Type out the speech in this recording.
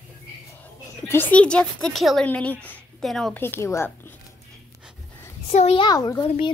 If you see Jeff the Killer Mini, then I'll pick you up. So yeah, we're going to be